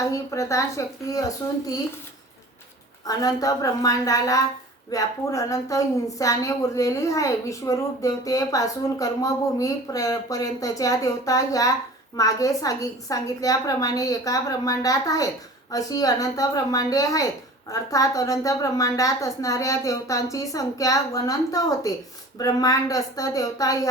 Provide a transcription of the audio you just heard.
ही प्रधान शक्ती असून ती अनंत ब्रह्मांडाला व्यापून अनंत हिंसाने उरलेली आहे. विश्वरूप देवतेपासून कर्मभूमी पर्यंतच्या देवता ह्या मागे सांगितल्याप्रमाणे एका ब्रह्मांडात आहेत. अशी अनंत ब्रह्मांडे आहेत. अर्थात अनंत ब्रह्मांडात असणाऱ्या देवतांची संख्या अनंत होते. ब्रह्मांडस्थ देवता ह्या.